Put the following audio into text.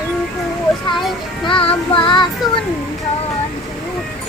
ผู้ใช้นามว่าสุนทรภู่